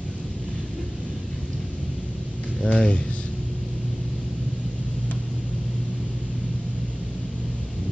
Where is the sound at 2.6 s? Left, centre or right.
Left.